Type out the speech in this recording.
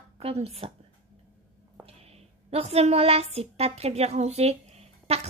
Comme ça. Forcément là, c'est pas très bien rangé. Parce